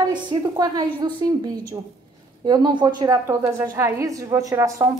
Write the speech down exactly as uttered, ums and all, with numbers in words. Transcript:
Parecido com a raiz do cimbidium. Eu não vou tirar todas as raízes, vou tirar só um